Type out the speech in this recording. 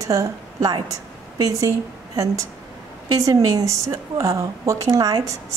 Light, busy, and busy means working light.